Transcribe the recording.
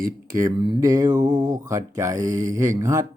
ดเข็มเดียว ขัดใจ๋เฮ่งฮัด